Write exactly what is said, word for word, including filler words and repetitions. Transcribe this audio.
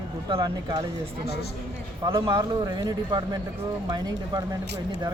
గుట్టలన్నీ ఖాళీ చేస్తున్నారు. పలుమార్లు రెవెన్యూ డిపార్ట్మెంట్కు, మైనింగ్ డిపార్ట్మెంట్కు ఎన్ని.